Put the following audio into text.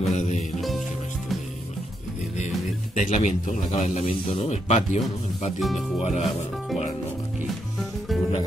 De, no sé cómo se llama esto, de aislamiento, la cámara de aislamiento, ¿no? El patio, ¿no? El patio donde jugar, bueno, jugar no, aquí. Una